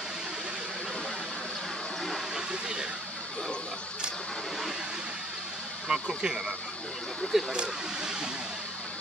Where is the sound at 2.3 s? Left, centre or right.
Centre.